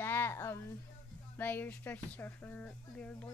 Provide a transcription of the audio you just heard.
That, Mayor's just to hurt weirdly.